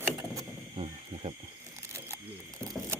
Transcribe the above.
นะครับ